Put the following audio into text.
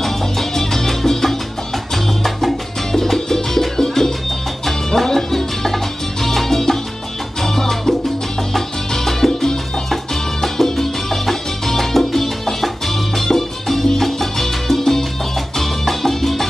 (no speech)